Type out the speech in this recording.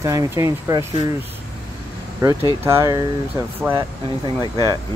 Time you change pressures, rotate tires, have flat, anything like that.